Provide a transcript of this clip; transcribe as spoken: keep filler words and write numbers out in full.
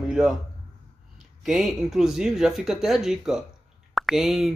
Família, ó. Quem, inclusive, já fica até a dica, ó. Quem